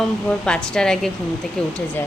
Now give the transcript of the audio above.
ভোর 5টার আগে ঘুম থেকে উঠে যায়।